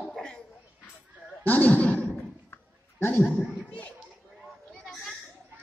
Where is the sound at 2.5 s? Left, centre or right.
Left.